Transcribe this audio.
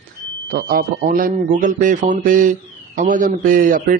तो आप online Google Pay, PhonePe, Amazon Pay या पे।